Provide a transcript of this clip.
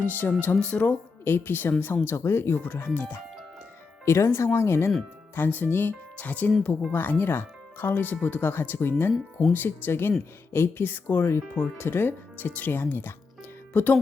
시험 점수로 AP 시험 성적을 요구를 합니다. 이런 상황에는 단순히 자진 보고가 아니라 College Board가 가지고 있는 공식적인 AP Score Report를 제출해야 합니다. 보통